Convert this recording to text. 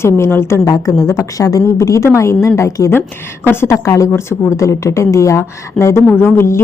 ചെമ്മീൻ ഒലത്ത് ഉണ്ടാക്കുന്നത്. പക്ഷെ അതിന് വിപരീതമായി ഇന്ന് ഉണ്ടാക്കിയത് കുറച്ച് തക്കാളി കുറച്ച് കൂടുതലിട്ടിട്ട് എന്ത് ചെയ്യുക, അതായത് മുഴുവൻ വലിയ